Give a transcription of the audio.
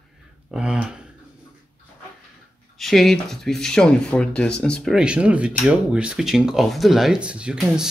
shade that we've shown you for this inspirational video. We're switching off the lights, as you can